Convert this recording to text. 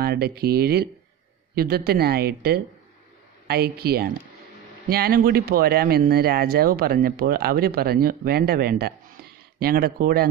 കീഴിൽ യുദ്ധത്തിനായിട്ട് അയക്കുകയാണ്. ഞാനും കൂടി പോരാമെന്ന് രാജാവ് പറഞ്ഞപ്പോൾ അവർ പറഞ്ഞു, വേണ്ട വേണ്ട, ഞങ്ങളുടെ കൂടെ.